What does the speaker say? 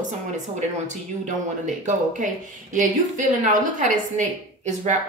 Someone is holding on to you, don't want to let go, okay? Yeah, you feeling all, look how that snake is wrapped.